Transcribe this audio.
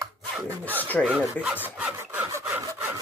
Let me strain a bit.